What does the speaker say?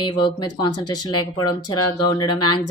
work మీద concentration లేకపోవడం, చిరాగ్గా ఉండడం,